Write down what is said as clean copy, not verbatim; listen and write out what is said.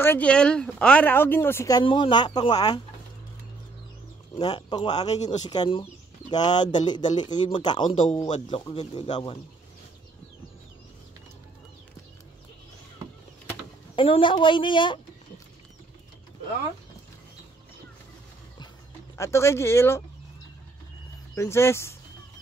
Kay GL, ara o ginusikan mo na pangwaa. Na pangwaa kay ginusikan mo. Ga dali-dali kay magkaon daw adlok kay gawan. Ano na way niya? Ato kay GL oh. Princess.